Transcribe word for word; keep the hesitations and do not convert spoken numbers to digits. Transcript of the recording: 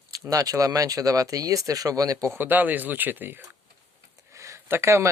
Почала менше давати їсти, щоб вони похудали, і злучити їх. Таке в мене.